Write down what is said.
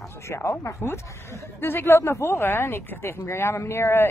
Asociaal, maar goed. Dus ik loop naar voren en ik zeg tegen meneer, ja, maar meneer,